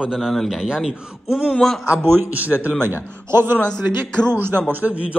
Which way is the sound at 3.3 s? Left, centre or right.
Right.